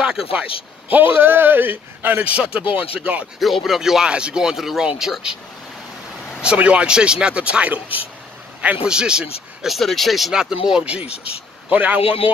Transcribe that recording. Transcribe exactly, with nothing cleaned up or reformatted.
Sacrifice, holy and acceptable unto God. He'll open up your eyes. You're going to the wrong church. Some of you are chasing after titles and positions instead of chasing after more of Jesus. Honey, I want more.